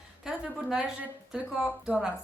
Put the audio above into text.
Ten wybór należy tylko do nas.